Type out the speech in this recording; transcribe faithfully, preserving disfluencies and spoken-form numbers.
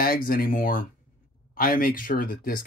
Bags anymore. I make sure that this